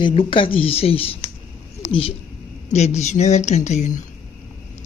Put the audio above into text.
De Lucas 16, del 19 al 31.